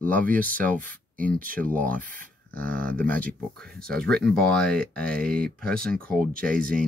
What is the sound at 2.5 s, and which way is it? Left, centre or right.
Speech, centre.